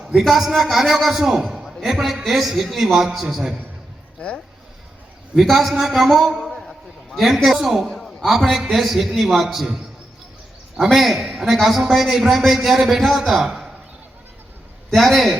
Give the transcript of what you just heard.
વિકાસના કાર્યો કરશું એ પણ એક દેશ હિતની વાત છે સાહેબ. વિકાસના કામો જેમ કે શું, આ પણ એક દેશ હિતની વાત છે. અમે અને કાસમભાઈ ને ઇબ્રાહીમભાઈ જ્યારે બેઠા હતા ત્યારે.